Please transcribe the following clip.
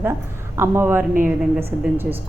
అమ్మవారిని ఏ విధంగా సిద్ధం చేసుకో.